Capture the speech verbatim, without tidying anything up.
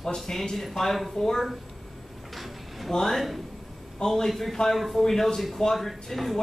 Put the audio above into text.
What's tangent at pi over four? one. Only three pi over four we know is in quadrant two.